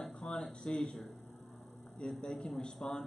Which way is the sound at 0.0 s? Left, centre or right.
Centre.